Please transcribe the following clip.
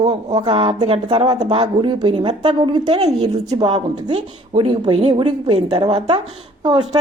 ఒక అర్ధగంట తర్వాత బాగా ఉడికిపోయినాయి. మెత్తగా ఉడికితేనే ఈ రుచి బాగుంటుంది. ఉడికిపోయిన తర్వాత.